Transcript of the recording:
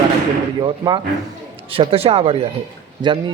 केंद्र यवतमाळ शतशः आभारी आहे, ज्यांनी.